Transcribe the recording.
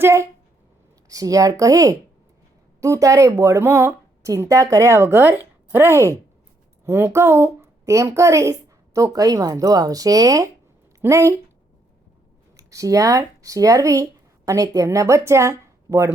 જાય. શિયાળ કહે, તું તારે બોર્ડમાં ચિંતા કર્યા વગર રહે. હું કહું તેમ કરીશ તો કંઈ વાંધો આવશે નહીં. શિયાળ, શિયાળવી અને તેમના બચ્ચા બોર્ડમાં.